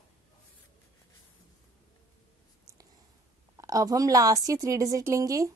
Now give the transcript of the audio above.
अब हम लास्ट के 3 डिजिट लेंगे।